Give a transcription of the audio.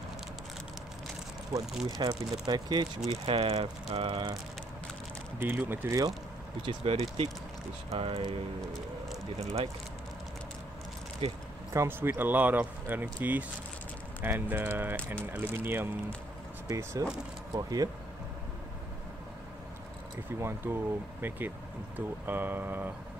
What do we have in the package? We have D-loop material, which is very thick, which I didn't like. Okay, comes with a lot of Allen keys and an aluminium spacer for here, if you want to make it into a